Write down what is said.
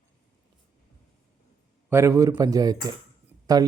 Varavoor panchayat.